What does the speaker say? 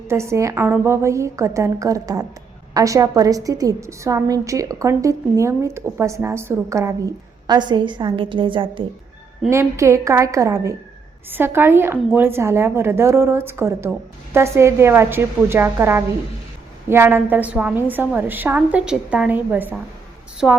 तसे अनुभवही कथन करतात. अशा परिस्थितीत स्वामींची अखंडित नियमित उपासना सुरू करावी असे सांगितले जाते. नेमके काय करावे? सकाळी आंघोळ झाल्यावर दररोज करतो तसे देवाची पूजा करावी. यानंतर स्वामींसमोर शांत चित्ताने बसा. स्वामी.